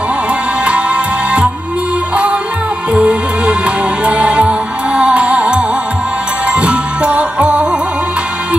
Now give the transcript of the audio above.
髪をなでながら人を。